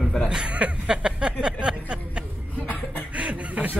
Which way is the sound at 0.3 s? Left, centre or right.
Centre.